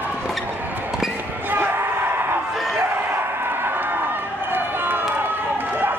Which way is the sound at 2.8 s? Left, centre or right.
Right.